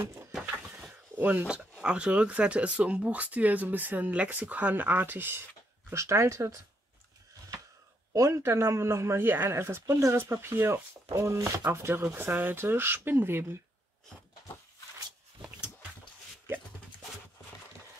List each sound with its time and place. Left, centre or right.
1.2 s speech: centre
5.9 s a man's voice: right
8.1 s a man's voice: right